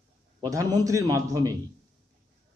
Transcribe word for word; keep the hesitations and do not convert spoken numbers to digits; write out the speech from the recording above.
প্রধানমন্ত্রীর মাধ্যমেই।